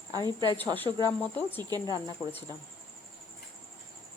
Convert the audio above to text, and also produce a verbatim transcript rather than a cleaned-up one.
আমি প্রায় ছশো গ্রাম মতো চিকেন রান্না করেছিলাম।